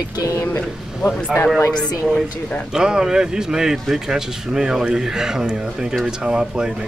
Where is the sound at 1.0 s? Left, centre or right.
Left.